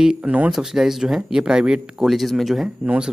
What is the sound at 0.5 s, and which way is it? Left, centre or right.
Speech, centre.